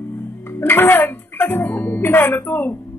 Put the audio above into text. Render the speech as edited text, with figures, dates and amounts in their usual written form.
Ano ba yan? Tagal na natin pinano to.